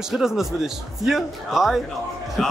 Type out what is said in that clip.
Schritte sind das für dich? 4? 3? Genau.